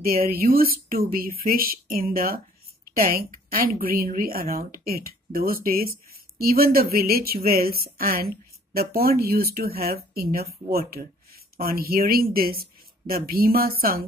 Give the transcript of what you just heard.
There used to be fish in the tank and greenery around it. Those days, even the village wells and the pond used to have enough water. On hearing this, the Bheema sung